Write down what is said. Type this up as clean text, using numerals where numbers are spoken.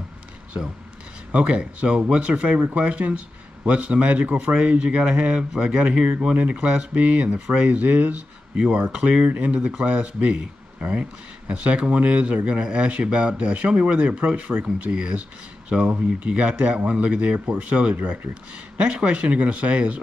So, okay, so what's their favorite questions? What's the magical phrase you gotta have? I gotta hear going into Class B, and the phrase is, you are cleared into the Class B. All right. And second one is they're going to ask you about, show me where the approach frequency is. So you got that one. Look at the airport facility directory. Next question they're going to say is,